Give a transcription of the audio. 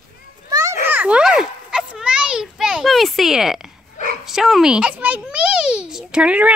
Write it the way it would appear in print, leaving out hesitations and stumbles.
Mama! What? It's my face. Let me see it. Show me. It's like me. Turn it around.